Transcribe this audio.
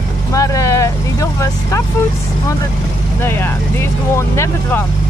Mar dy dogge we stapvoets, want it, no ja, dy is gewoan net te dwaan.